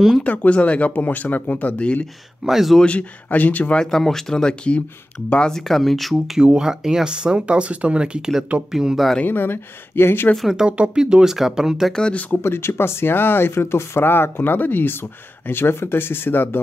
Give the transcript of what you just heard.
Muita coisa legal para mostrar na conta dele, mas hoje a gente vai estar mostrando aqui basicamente o Ulquiorra em ação, tá? Vocês estão vendo aqui que ele é top 1 da arena, né? E a gente vai enfrentar o top 2, cara, para não ter aquela desculpa de tipo assim, ah, enfrentou fraco, nada disso. A gente vai enfrentar esse cidadão.